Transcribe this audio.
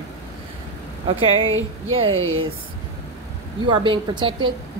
Okay, yes. You are being protected.